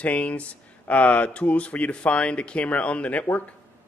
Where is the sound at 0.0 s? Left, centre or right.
Left.